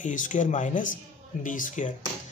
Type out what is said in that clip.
A square minus B square.